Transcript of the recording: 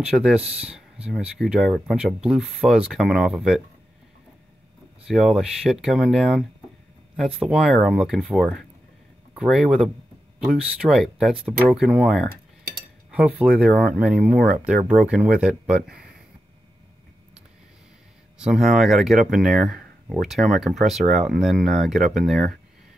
Bunch of this, see my screwdriver, a bunch of blue fuzz coming off of it. See all the shit coming down? That's the wire I'm looking for. Gray with a blue stripe. That's the broken wire. Hopefully there aren't many more up there broken with it, but somehow I got to get up in there or tear my compressor out and then get up in there.